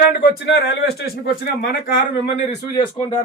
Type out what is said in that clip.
స్టాండ్కి వచ్చినా, రైల్వే స్టేషన్కి వచ్చినా మన కారు మిమ్మల్ని రిసీవ్ చేసుకుంటారు.